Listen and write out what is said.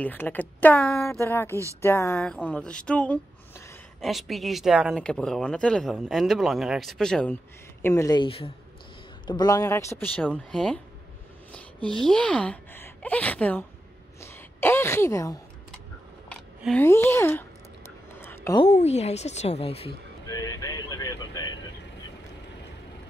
Ligt lekker daar, de raak is daar onder de stoel. En Speedy is daar en ik heb Ro aan de telefoon. En de belangrijkste persoon in mijn leven. De belangrijkste persoon, hè? Ja, echt wel. Echt wel. Ja. Oh, ja, is het zo, wijfie? 49 9.